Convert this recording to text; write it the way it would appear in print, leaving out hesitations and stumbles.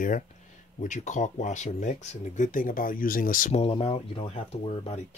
There with your Kalkwasser mix. And the good thing about using a small amount, you don't have to worry about it